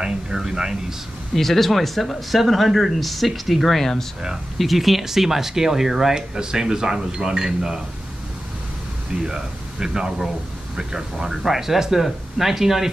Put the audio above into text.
Early 90s. You said this one weighs 760 grams. Yeah. You can't see my scale here, right? That same design was run in the inaugural Brickyard 400. Right, so that's the 1994.